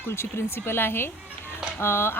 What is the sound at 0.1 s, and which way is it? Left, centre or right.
Speech, left.